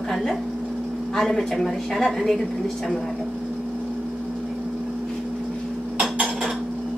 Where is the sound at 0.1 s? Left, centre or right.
Centre.